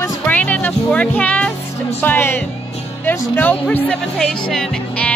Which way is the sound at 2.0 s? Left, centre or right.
Left.